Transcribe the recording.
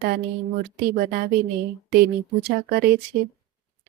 મૂર્તિ બનાવીને તેની પૂજા કરે છે.